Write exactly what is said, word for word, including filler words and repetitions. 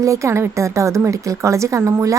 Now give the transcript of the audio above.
ലേക്കാണ് വിട്ടത് കേട്ടോ. അത് മെഡിക്കൽ കോളേജ് കണ്ണമൂല.